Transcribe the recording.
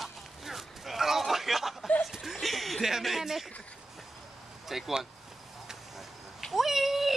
Oh my god! Damn it! Take one. Whee!